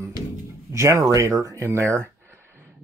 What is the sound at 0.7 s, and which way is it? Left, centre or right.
Speech, right.